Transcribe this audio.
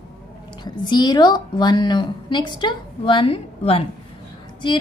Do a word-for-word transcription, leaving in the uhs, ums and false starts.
Zero one, next one one. Zero.